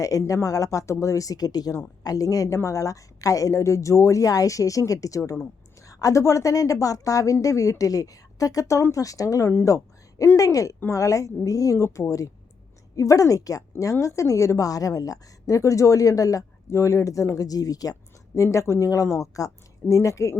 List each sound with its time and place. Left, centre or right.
0.0 s a woman's voice: left
9.6 s a sound: left
10.3 s a woman's voice: left
18.3 s a woman's voice: left